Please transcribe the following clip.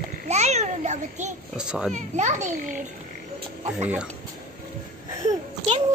لا يريد أبتي. اصعد. لا يريد. هيا.